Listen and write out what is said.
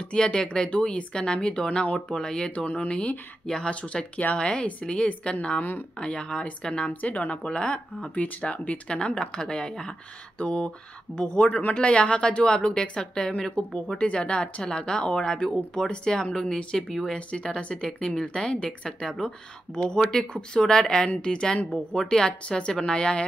मूर्तियाँ देख रहे तो इसका नाम ही डोना और पोला, ये दोनों ने ही यहाँ सुसाइड किया है, इसलिए इसका नाम यहाँ इसका नाम से डोना पौला बीच का नाम रखा गया है यहाँ। तो बहुत मतलब यहाँ का जो आप लोग देख सकते हैं मेरे को बहुत ही ज़्यादा अच्छा लगा। और अभी ऊपर से हम लोग नीचे व्यू ऐसी तरह से देखने मिलता है, देख सकते हैं आप लोग, बहुत ही खूबसूरत एंड डिजाइन बहुत ही अच्छा से बनाया है।